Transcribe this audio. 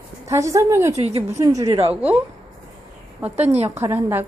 다시 설명해줘. 이게 무슨 줄이라고? 어떤 역할을 한다고?